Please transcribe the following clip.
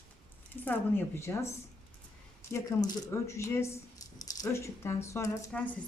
Hesabını yapacağız. Yakamızı ölçeceğiz. Ölçtükten sonra pense.